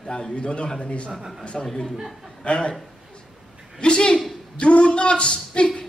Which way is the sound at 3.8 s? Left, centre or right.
Left.